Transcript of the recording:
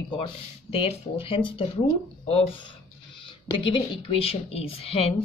Got. Therefore, hence the root of the given equation is,